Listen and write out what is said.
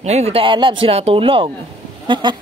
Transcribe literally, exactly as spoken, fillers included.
Ngayon kita alam sila natulog.